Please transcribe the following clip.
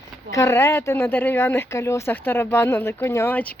Карети на дерев'яних колесах тарабанили, конячки.